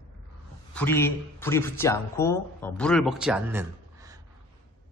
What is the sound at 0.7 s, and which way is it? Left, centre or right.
Speech, centre.